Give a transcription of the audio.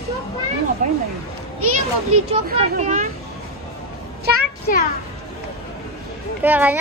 Coklat. Ngapain lagi? Iya, mau beli coklat ya. Caca. Kayaknya.